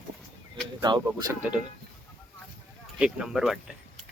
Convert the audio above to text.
गाव बघू शकता तुम्ही, एक नंबर वाटतंय.